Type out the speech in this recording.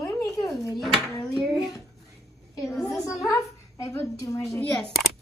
Can we make a video earlier? Is this enough? I put too much. Yes.